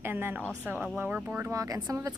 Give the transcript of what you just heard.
And then also a lower boardwalk, and some of it's